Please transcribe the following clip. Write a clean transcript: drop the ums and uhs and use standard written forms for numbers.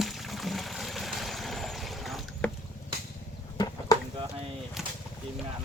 มาถึงก็ให้ทีมงาน